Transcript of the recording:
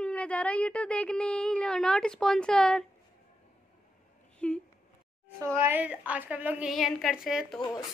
मैं जा रहा हूँ यूट्यूब देखने, not sponsor. So guys आज का व्लॉग यही एंड करते हैं। तो।